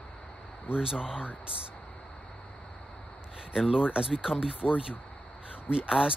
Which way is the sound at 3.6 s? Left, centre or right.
Right.